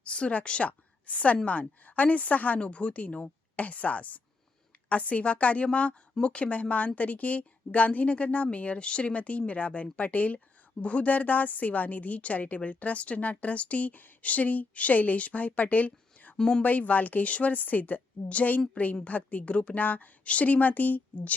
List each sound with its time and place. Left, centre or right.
0.0 s a woman's voice: left
16.4 s speech: centre
16.6 s a woman's voice: left